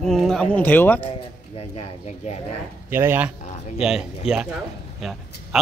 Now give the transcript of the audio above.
Ông Thiệu bác. Dạ đây hả? Dạ dạ dạ.